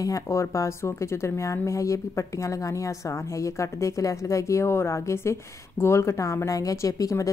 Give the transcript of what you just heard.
हैं और बाजुओं के जो दरमियान में है ये भी पट्टियाँ लगानी आसान है। ये कट दे के लेस लगाई गई है और आगे से गोल कटान बनाए गए। चेपी की मदद।